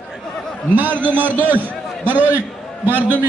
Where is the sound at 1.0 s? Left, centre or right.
Right.